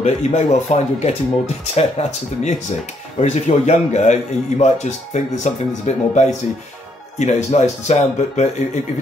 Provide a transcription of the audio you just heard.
Bit, you may well find you're getting more detail out of the music. Whereas if you're younger, you might just think that something that's a bit more bassy, you know, it's nice to sound, but if it